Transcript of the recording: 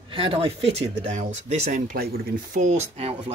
Had I fitted the dowels, this end plate would have been forced out of